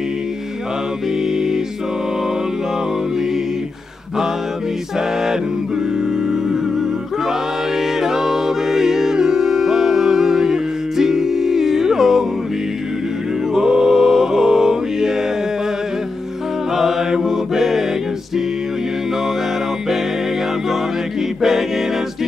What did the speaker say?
I'll be so lonely, I'll be sad and blue, crying over you, dear only, oh yeah. I will beg and steal, you know that I'll beg, I'm gonna keep begging and stealing.